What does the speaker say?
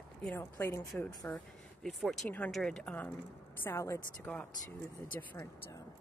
You know, plating food for 1,400 salads to go out to the different